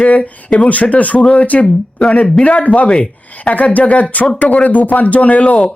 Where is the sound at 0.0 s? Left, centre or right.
Left.